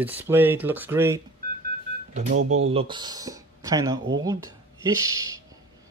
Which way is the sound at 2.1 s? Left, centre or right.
Right.